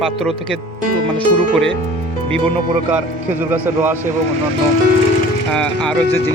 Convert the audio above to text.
পাত্র থেকে মানে শুরু করে বিভিন্ন প্রকার খেজুর গাছের রস এবং অন্যান্য আরও যে।